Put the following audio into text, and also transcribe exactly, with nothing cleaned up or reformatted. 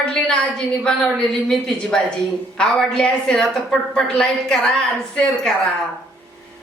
आवडली ना आजीनी बनवलेली मेथीची भाजी? आवडली असेल तर पटपट लाईक करा आणि शेअर करा.